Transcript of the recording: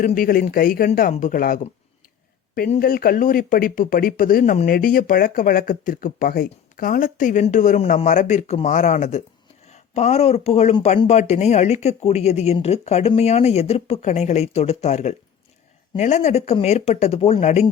விரும்பிகளின் கைகண்ட அம்புகளாகும். பெண்கள் கல்லூரி படிப்பு படிப்பது நம் நெடிய பழக்க வழக்கத்திற்கு பகை, காலத்தை வென்று வரும் நம் மரபிற்கு மாறானது, பாரோர் புகழும் பண்பாட்டினை அழிக்கக்கூடியது என்று கடுமையான எதிர்ப்பு கணைகளை தொடுத்தார்கள். நிலநடுக்கம் ஏற்பட்டது போல் நடுங்கி.